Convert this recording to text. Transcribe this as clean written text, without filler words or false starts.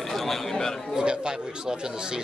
He's only going to get better. You got 5 weeks left in the season.